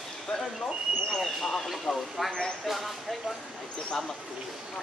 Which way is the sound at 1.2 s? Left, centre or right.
Centre.